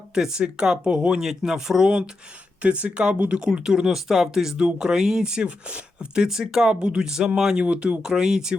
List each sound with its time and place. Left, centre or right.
0.1 s speech: centre
3.5 s speech: centre
7.6 s speech: centre